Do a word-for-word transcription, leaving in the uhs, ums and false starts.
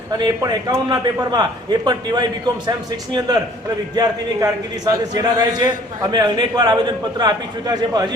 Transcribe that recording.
અને એ પણ એકાઉન્ટના પેપરમાં, એ પણ ટીવાય બીકોમ સેમ સિક્સની અંદર, અને વિદ્યાર્થીની કારકિર્દી સાથે ચેડા થાય છે. અમે અનેકવાર આવેદનપત્ર આપી ચૂક્યા છે, પણ હજી.